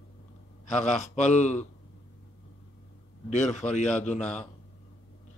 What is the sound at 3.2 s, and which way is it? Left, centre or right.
Speech, centre.